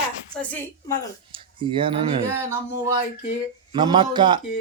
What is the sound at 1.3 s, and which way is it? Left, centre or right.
Speech, centre.